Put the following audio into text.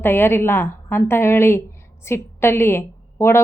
ತಯಾರಿಲ್ಲ ಅಂತ ಹೇಳಿ ಸಿಟ್ಟಲ್ಲಿ. ಓಡ.